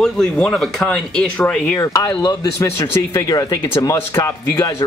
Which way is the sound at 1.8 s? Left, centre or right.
Left.